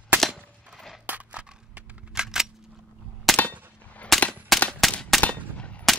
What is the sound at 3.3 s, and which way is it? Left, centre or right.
Gunshot, centre.